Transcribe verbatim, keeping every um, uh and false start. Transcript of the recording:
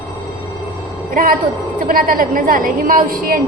राहत होती, तिचं पण आता लग्न झालं. ही मावशी.